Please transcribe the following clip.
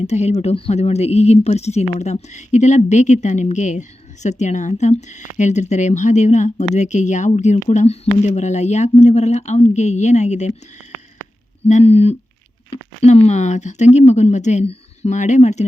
ಅಂತ ಹೇಳ್ಬಿಟ್ಟು ಮದುವೆ ಮಾಡಿದೆ. ಈಗಿನ ಪರಿಸ್ಥಿತಿ ನೋಡ್ದ, ಇದೆಲ್ಲ ಬೇಕಿತ್ತಾ ನಿಮಗೆ ಸತ್ಯಣ್ಣ ಅಂತ ಹೇಳ್ತಿರ್ತಾರೆ. ಮಹಾದೇವನ ಮದುವೆಗೆ ಯಾವ ಹುಡುಗಿನೂ ಕೂಡ ಮುಂದೆ ಬರಲ್ಲ. ಯಾಕೆ ಮುಂದೆ ಬರಲ್ಲ? ಅವನಿಗೆ ಏನಾಗಿದೆ? ನಮ್ಮ ತಂಗಿ ಮಗನ ಮದುವೆ ಮಾಡೇ ಮಾಡ್ತೀನಿ.